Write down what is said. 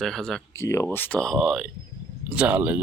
দেখা যাক কি অবস্থা হয় জালে।